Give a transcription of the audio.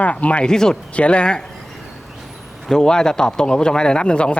ใหม่ที่สุดเขียนเลยฮะ ดูว่าจะตอบตรงกับผู้ชมไหมเดี๋ยวนับ 1 2